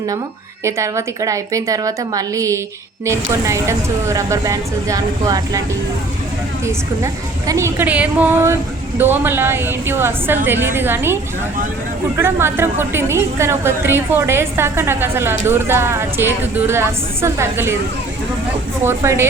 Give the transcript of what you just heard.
ఉన్నాము. ఇక తర్వాత ఇక్కడ అయిపోయిన తర్వాత మళ్ళీ నేను కొన్ని items, rubber bands, జానుకు అట్లాంటివి తీసుకున్నా. కానీ ఇక్కడ ఏమో దోమల ఏంటివో అస్సలు తెలియదు, కానీ కుట్టడం మాత్రం కుట్టింది. కానీ ఒక 3-4 డేస్ దాకా నాకు అసలు ఆ దురద, ఆ చేతి దురద అస్సలు తగ్గలేదు. 4-5 డేస్.